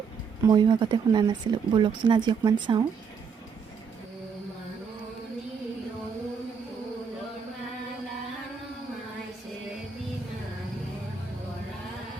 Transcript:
ময়ো আগতে শুনা নাছিলোঁ। ব'লকচোন আজি অকণমান চাওঁ।